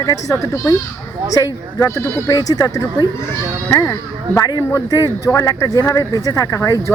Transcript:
গেছে ততটুকুই, সেই যতটুকু পেয়েছি ততটুকুই। হ্যাঁ, বাড়ির মধ্যে জল একটা যেভাবে বেঁচে থাকা হয়।